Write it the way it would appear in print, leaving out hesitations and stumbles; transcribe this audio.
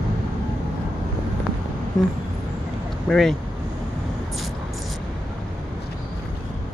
Bye bye.